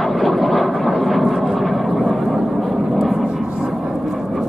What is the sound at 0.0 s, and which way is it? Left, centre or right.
Vehicle, centre.